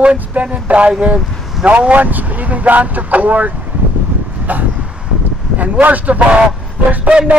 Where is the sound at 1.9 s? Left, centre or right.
Right.